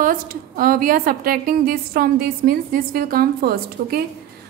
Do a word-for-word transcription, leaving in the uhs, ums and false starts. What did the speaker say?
First uh, we are subtracting this from this, means this will come first. Okay.